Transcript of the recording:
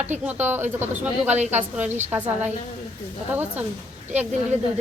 ঠিক মতো ওই যে কত সময় দোকানের কাজ করে, রিক্সা চালাই, কথা বলছেন, একদিন গেলে দুই।